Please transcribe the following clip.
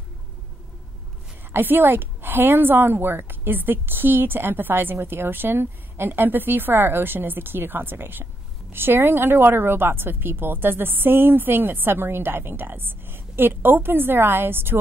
I feel like hands-on work is the key to empathizing with the ocean, and empathy for our ocean is the key to conservation. Sharing underwater robots with people does the same thing that submarine diving does. It opens their eyes to